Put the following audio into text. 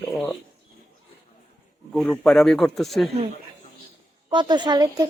তো গরুর পায়রাবি করতেছি। কত সালের থেকে?